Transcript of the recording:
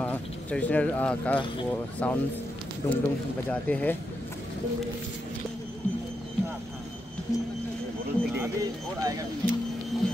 Traditional का वो sound डुंग डुंग बजाते हैं।